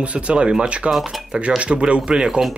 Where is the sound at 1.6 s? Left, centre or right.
Right.